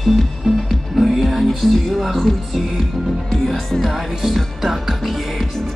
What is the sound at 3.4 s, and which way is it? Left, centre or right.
Music, centre.